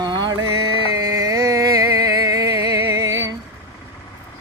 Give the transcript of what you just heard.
നാളെ.